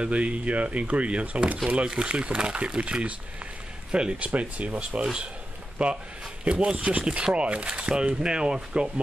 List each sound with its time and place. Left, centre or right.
0.0 s speech: right